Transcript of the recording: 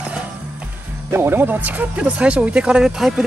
でも俺もどっちかっていうと最初置いてかれるタイプ。